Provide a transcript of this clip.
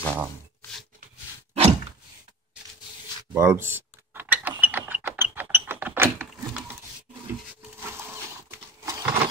Bulbs.